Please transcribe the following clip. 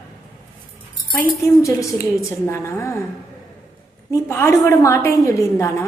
பைத்தியம் சொல்லி சொல்லி வச்சிருந்தானா? நீ பாடுபட மாட்டேன்னு சொல்லியிருந்தானா?